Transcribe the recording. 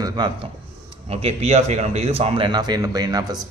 இருக்குன்னு அர்த்தம். Okay, P of ஏ கண்டுபிடிக்கிறது formula n of A by n of S.